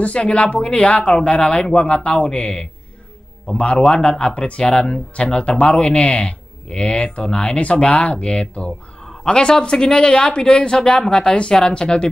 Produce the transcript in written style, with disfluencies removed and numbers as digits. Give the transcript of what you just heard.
Khusus yang di Lampung ini ya, kalau daerah lain gua nggak tahu nih. Pembaruan dan upgrade siaran channel terbaru ini gitu. Nah ini sob ya, gitu. Oke sob, segini aja ya video ini sob ya, mengatasi siaran channel TV.